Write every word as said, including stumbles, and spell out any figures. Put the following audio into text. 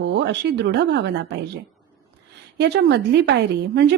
अशी दृढ भावना पाहिजे. याच्या मधली पायरी म्हणजे.